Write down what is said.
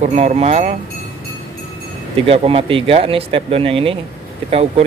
Ukur normal 3,3 nih step down yang ini kita ukur.